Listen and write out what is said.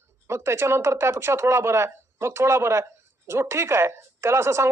मग त्याच्यानंतर त्यापेक्षा थोडा बरा आहे, मग थोडा बरा आहे. जो ठीक आहे त्याला असं सांगू.